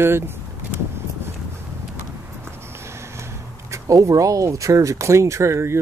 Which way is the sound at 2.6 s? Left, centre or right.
Right.